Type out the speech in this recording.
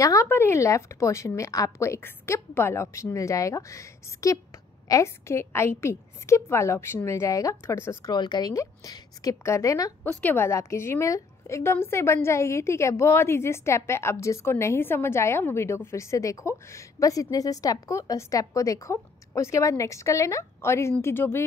यहाँ पर ही left portion में आपको एक स्किप वाला ऑप्शन मिल जाएगा, skip SKIP, skip वाला ऑप्शन मिल जाएगा। थोड़ा सा स्क्रॉल करेंगे, स्किप कर देना। उसके बाद आपकी जीमेल एकदम से बन जाएगी, ठीक है। बहुत इजी स्टेप है। अब जिसको नहीं समझ आया वो वीडियो को फिर से देखो, बस इतने से स्टेप को देखो, उसके बाद नेक्स्ट कर लेना। और इनकी जो भी